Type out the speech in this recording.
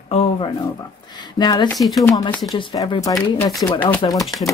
Over and over. Now, let's see two more messages for everybody. Let's see what else I want you to know.